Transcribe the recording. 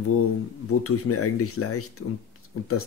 Wo tue ich mir eigentlich leicht und das.